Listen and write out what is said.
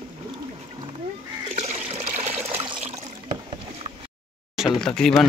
माशाअल्लाह तकरीबन।